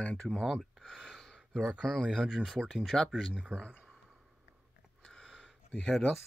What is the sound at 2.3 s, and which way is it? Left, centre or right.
Speech, centre.